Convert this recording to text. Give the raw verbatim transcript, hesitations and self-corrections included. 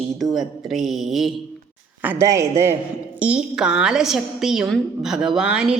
ചെയ്തു അത്രേ. അതായത് ഈ കാലശക്തിയും ഭഗവാനിൽ.